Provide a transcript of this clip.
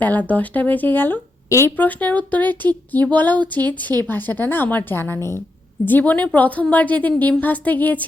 বেলা 10টা বেজে গেল? এই প্রশ্নের উত্তরে ঠিক কি বলা উচিত সেই ভাষাটা না আমার জানা নেই। জীবনে প্রথমবার যেদিন ডিম ভাজতে গিয়েছি।